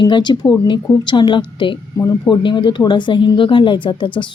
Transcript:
हिंगाची फोडणी खूप छान लागते, म्हणून फोडणीमध्ये थोडासा हिंग घालायचा, त्याचा.